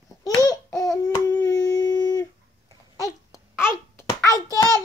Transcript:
I did.